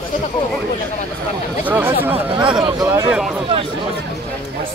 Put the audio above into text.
Что такое футбольная команда «Спартак»? Надо по голове.